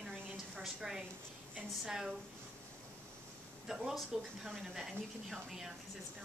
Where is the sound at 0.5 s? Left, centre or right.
Centre.